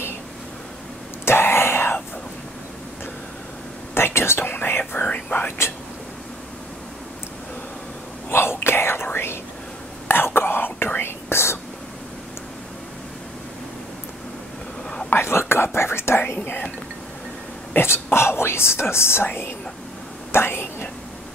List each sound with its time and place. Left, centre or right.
1.2 s whispering: left
3.9 s whispering: left
5.0 s whispering: left
8.3 s whispering: left
15.0 s whispering: left
17.7 s speech: left
20.2 s a sound: left